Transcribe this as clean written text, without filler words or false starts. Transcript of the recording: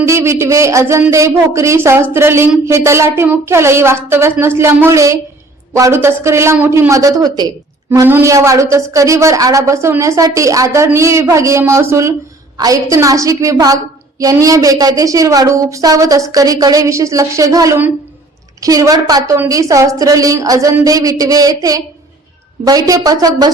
विटवे, अजंदे, भोकरी, सहस्त्रलिंग हे तलाठी मुख्यालयी वास्तव्यास नसल्यामुळे वाळू तस्करीला मोठी मदत होते. म्हणून या वाळू तस्करीवर आळा बसवण्यासाठी आदरणीय विभागीय महसूल आयुक्त नाशिक विभाग यांनी या बेकायदेशीर वाळू उपसा व तस्करीकडे विशेष लक्ष घालून खिरवड, पातोंडी, सहस्त्रलिंग, अजंदे, विटवे येथे बैठे पथक.